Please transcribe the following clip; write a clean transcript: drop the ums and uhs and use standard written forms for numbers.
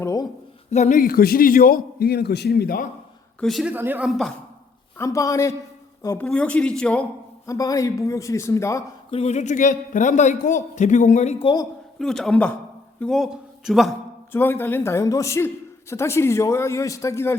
그 다음 여기 거실이죠. 여기는 거실입니다. 거실에 딸린 안방. 안방 안에 부부 욕실 있죠. 안방 안에 부부 욕실 있습니다. 그리고 저쪽에 베란다 있고 대피 공간 있고 그리고 안방 그리고 주방. 주방에 딸린 다용도실 세탁실이죠. 여기 세탁기.